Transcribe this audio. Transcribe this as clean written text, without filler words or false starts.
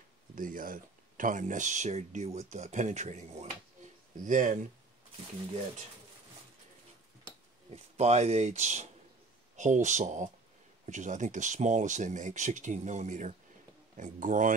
the time necessary to deal with penetrating oil. Then you can get a 5/8 hole saw, which is I think the smallest they make, 16 millimeter, and grind.